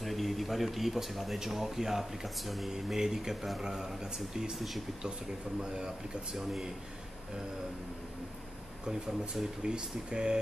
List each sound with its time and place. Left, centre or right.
0.0 s speech: centre
2.7 s speech: centre
5.6 s speech: centre
6.3 s speech: centre
8.8 s speech: centre